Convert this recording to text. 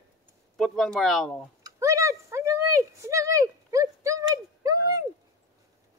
Put one more ammo. Hold on! I'm not ready! I'm not ready! Don't run! Don't run!